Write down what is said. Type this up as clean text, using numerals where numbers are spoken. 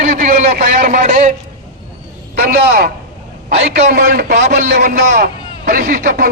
ನೀತಿಗಳನ್ನ ತಯಾರು ಮಾಡಿ ತನ್ನ ಹೈಕಮಾಂಡ್ ಪ್ರಾಬಲ್ಯವನ್ನ ಪರಿಶಿಷ್ಟ.